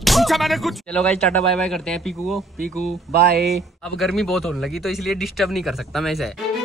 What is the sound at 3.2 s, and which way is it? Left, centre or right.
Speech, right.